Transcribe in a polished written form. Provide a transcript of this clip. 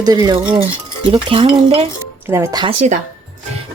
보여드리려고 이렇게 하는데 그 다음에 다시다.